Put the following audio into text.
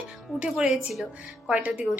উঠে পড়েছিল। কয়টার দিকে?